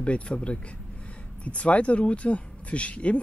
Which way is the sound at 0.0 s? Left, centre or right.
Left.